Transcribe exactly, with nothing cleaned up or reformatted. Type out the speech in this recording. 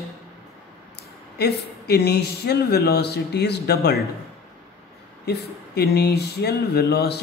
If initial velocity is doubled, if initial velocity.